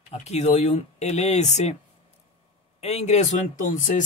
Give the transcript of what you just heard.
Aquí doy un ls e ingreso entonces.